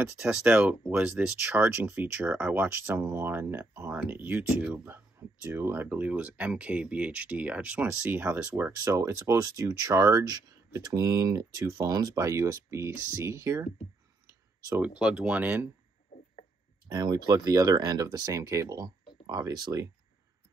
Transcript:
To test out was this charging feature I watched someone on YouTube do. I believe it was MKBHD. I just want to see how this works. So it's supposed to charge between two phones by USB-C here. So we plugged one in and we plugged the other end of the same cable, obviously.